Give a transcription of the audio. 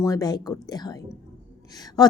ব্যয় করতে হয়।